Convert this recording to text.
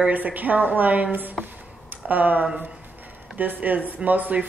Various account lines. This is mostly